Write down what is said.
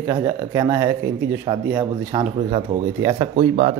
कहना है कि इनकी जो शादी है वो ज़ीशान रखड़ी के साथ हो गई थी, ऐसा कोई बात।